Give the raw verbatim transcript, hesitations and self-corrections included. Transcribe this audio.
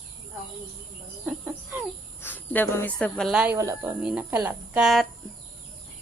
Da pa mi sa balay, wala pa mi nakalakat.